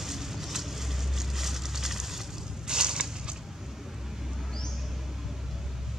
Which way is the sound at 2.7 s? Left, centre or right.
Right.